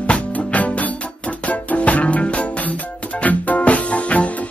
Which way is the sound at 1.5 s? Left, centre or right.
Left.